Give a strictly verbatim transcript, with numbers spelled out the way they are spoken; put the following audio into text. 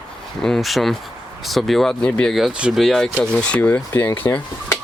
Muszą sobie ładnie biegać, żeby jajka znosiły pięknie.